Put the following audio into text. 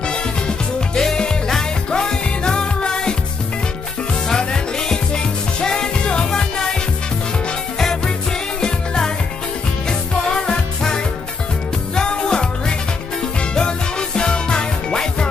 Today life going alright. Suddenly things change overnight. Everything in life is for a time. Don't worry, don't lose your mind. Why?